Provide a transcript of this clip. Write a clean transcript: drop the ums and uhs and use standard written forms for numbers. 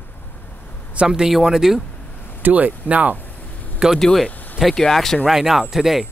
Something you want to do? Do it now. Go do it. Take your action right now, today.